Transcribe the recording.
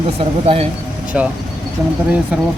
सरबत आहे. त्याच्यानंतर हे सर्व.